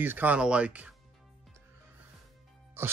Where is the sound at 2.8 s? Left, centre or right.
Centre.